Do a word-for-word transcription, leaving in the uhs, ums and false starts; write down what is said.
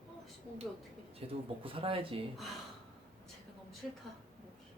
아씨, 목이 어떻게. 쟤도 먹고 살아야지. 제가 너무 싫다. 목이.